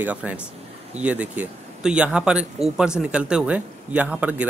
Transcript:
Friends, ये देखिए, तो यहाँ पर ऊपर से निकलते हुए यहाँ पर गिरा।